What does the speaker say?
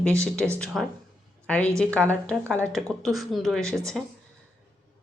বেশি টেস্ট হয়। আর এই যে কালারটা কত সুন্দর এসেছে।